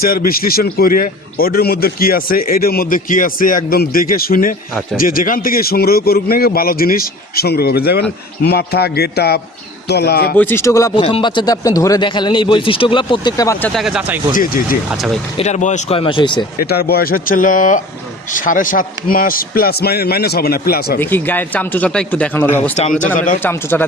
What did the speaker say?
বিশ্লেষণ করে ওটার মধ্যে কি আছে, এটার মধ্যে কি আছে, একদম দেখে শুনে যে যেখান থেকে সংগ্রহ করুক না ভালো জিনিস সংগ্রহ করবে। যেমন মাথা, গেট আপ, তলা, যে বৈশিষ্ট্যগুলো প্রথম বাচ্চাতে আপনি ধরে দেখালেন, এই বৈশিষ্ট্যগুলো প্রত্যেকটা বাচ্চাতে আগে যাচাই করবেন। জি জি জি। আচ্ছা ভাই, এটার বয়স কয় মাস হয়েছে? এটার বয়স হচ্ছিল 7.5 মাস প্লাস, মাইনাস হবে না, প্লাস হবে। দেখি গায়ের চামচুচাটা একটু দেখানোর ব্যবস্থা করে দেন, আমরা একটু চামচুচাটা।